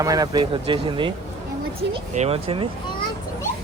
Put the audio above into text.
Place వచ్చేసింది. ఏమొచ్చింది? ఏమొచ్చింది?